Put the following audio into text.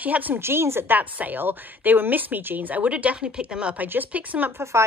She had some jeans at that sale. They were Missme jeans. I would have definitely picked them up. I just picked some up for